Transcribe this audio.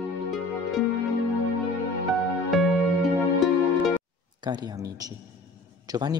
Cari amici, Giovanni.